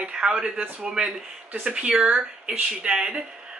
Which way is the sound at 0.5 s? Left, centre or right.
Right.